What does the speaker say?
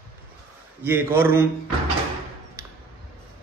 ये एक और रूम।